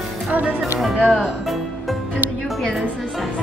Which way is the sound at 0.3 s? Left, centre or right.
Right.